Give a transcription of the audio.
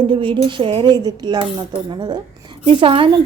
എന്റെ video share ചെയ്തിട്ടില്ല എന്നാണ് തോന്നുന്നത്. ഈ സാധനം.